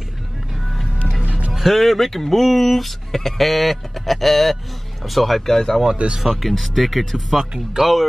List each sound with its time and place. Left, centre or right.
1.2 s music: right
1.5 s speech: centre
5.5 s speech: centre
6.0 s speech: right
6.5 s speech: centre